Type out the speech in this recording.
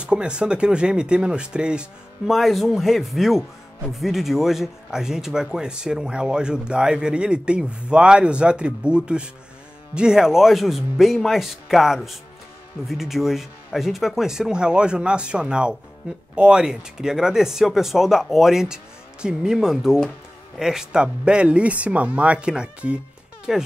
Começando aqui no GMT-3, mais um review. No vídeo de hoje a gente vai conhecer um relógio diver e ele tem vários atributos de relógios bem mais caros. No vídeo de hoje a gente vai conhecer um relógio nacional, um Orient. Queria agradecer ao pessoal da Orient que me mandou esta belíssima máquina aqui, que é